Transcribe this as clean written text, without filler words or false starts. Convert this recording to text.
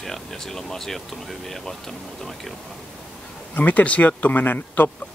Ja silloin mä oon sijoittunut hyvin ja voittanut muutaman kilpailun. No miten sijoittuminen top